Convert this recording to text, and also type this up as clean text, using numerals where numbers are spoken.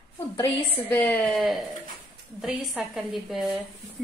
والضريس الضريس هكا اللي.